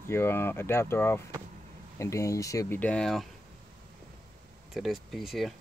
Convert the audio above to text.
Your adapter off, and then you should be down to this piece here.